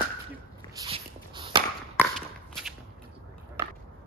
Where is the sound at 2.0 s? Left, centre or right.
Centre.